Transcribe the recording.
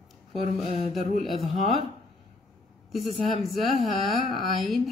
For the rule Idhar. This is Hamza, Ha, Ain,